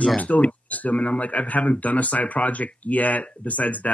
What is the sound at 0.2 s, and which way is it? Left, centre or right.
Speech, left.